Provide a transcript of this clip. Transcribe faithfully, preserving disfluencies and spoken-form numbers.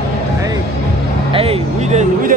Hey, hey, we just we just.